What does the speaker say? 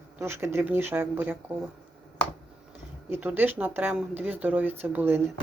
Трошки дрібніша, як бурякова. І туди ж натремо дві здорові цибулини.